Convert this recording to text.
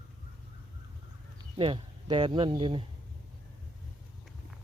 เนี่ย แดนมันอยู่นี่